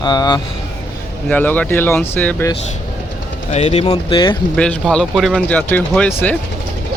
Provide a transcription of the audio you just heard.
ঝালকাঠি লঞ্চে বেশ এরই মধ্যে বেশ ভালো পরিমাণ যাত্রী হয়েছে।